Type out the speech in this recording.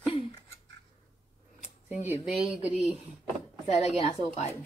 Sinji, very good. Lalagyan asukal.